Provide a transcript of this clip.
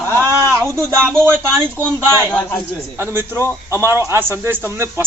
હા, આવું તો દાબો હોય તાણી જ કોમ થાય. અને મિત્રો, અમારો આ સંદેશ તમને.